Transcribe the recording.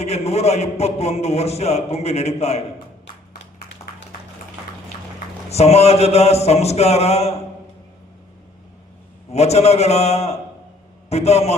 121 ವರ್ಷ ತುಂಬಿ ನಡೀತಾ ಇದೆ. ಸಮಾಜದ ಸಂಸ್ಕಾರ, ವಚನಗಳ ಪಿತಾಮಹ.